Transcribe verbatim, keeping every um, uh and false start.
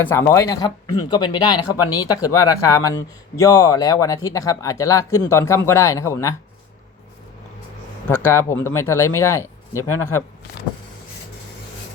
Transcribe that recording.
สามร้อยนะครับ ก็เป็นไปได้นะครับ วันนี้ถ้าเกิดว่าราคามันย่อแล้ววันอาทิตย์นะครับ อาจจะลากขึ้นตอนค่ำก็ได้นะครับผมนะ ปากกาผมทำไมทะเลไม่ได้ เดี๋ยวแป๊บนะครับ